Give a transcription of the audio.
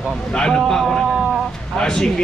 来200块来，来四。